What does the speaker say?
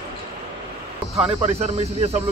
थाने परिसर में इसलिए सब लोग।